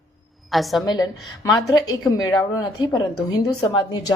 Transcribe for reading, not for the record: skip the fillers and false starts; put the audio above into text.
આ સંમેલન માત્ર એક મેળાવડો નથી, પરંતુ હિન્દુ સમાજની.